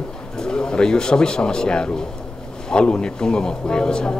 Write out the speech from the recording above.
र यो सबै समस्याहरू हल हुने टुङ्गोमा पुगेको छ।